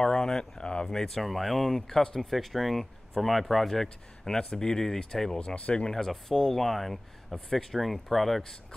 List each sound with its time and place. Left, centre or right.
0.0 s a sound: centre
0.8 s speech: centre
5.4 s speech: left
5.9 s speech: centre